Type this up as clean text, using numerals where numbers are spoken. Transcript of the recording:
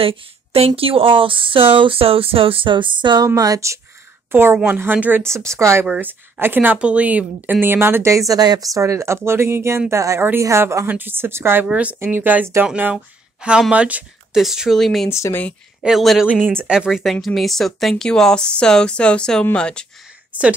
Thank you all so, so, so, so, so much for 100 subscribers. I cannot believe in the amount of days that I have started uploading again that I already have 100 subscribers, and you guys don't know how much this truly means to me. It literally means everything to me, so thank you all so, so, so much. So